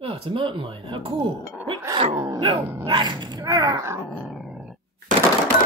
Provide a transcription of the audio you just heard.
Oh, it's a mountain lion. How cool. What? No! Ah! Ah!